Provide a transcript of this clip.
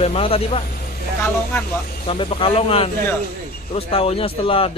Mana tadi, Pak? Pekalongan, Pak. Sampai Pekalongan. Iya. Terus tahunya setelah